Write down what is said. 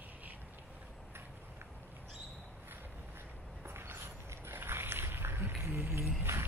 Okay.